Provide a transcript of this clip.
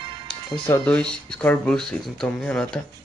Foi só dois Score Boosters, então minha nota.